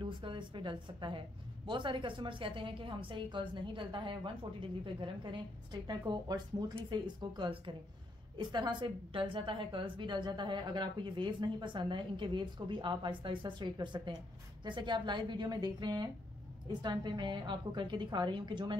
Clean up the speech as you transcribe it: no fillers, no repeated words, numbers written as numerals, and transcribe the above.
Loose curl इस पर डल सकता है। बहुत सारे कस्टमर्स कहते हैं कि हमसे ये कर्ल्स नहीं डलता है। 140 डिग्री पे गर्म करें स्ट्रेटनर को और स्मूथली से इसको कर्ल्स करें। इस तरह से डल जाता है, कर्ल्स भी डल जाता है। अगर आपको ये वेव्स नहीं पसंद है, इनके वेव्स को भी आप आहिस्ता आहिस्ता स्ट्रेट कर सकते हैं। जैसे कि आप लाइव वीडियो में देख रहे हैं, इस टाइम पे मैं आपको करके दिखा रही हूँ कि जो मैंने